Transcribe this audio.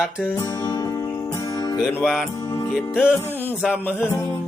เธอ คืนวันคิดถึงเสมอ